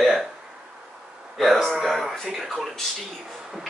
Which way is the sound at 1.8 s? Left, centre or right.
Centre.